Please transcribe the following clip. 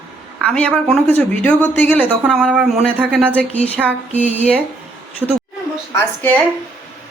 আমি আবার কোনো কিছু ভিডিও করতে গেলে তখন আমার আবার মনে থাকে না যে কি শাক কি ইয়ে। শুধু আজকে।